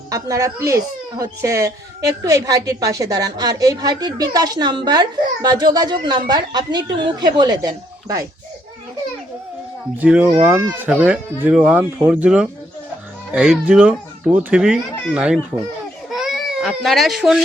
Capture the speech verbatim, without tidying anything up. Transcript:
আপনারা প্লিজ হচ্ছে একটু এই ভাইটির পাশে দাঁড়ান। আর এই ভাইটির বিকাশ নাম্বার বা যোগাযোগ নাম্বার আপনি একটু মুখে বলে দেন ভাই। Zero one seven zero one four zero eight zero two three nine four. আপনারা শুনলেন।